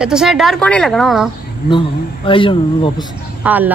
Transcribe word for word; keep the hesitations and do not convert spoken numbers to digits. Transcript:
ते तुसें डर कोनी लगना होना? ना, आई जाना वापस। अल्लाह।